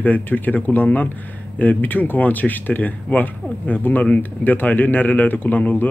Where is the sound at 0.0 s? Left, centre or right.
Left.